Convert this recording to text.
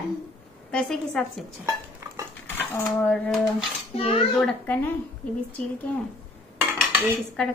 पैसे के हिसाब से अच्छा है। और ये दो ढक्कन है, ये भी स्टील के हैं, एक इसका।